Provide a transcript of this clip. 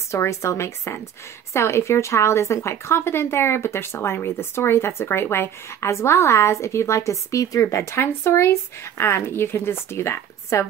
Story still makes sense. So if your child isn't quite confident there, but they're still wanting to read the story, that's a great way. As well as if you'd like to speed through bedtime stories, you can just do that. So.